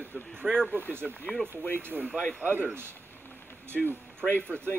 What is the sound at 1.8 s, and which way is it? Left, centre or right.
Speech, right.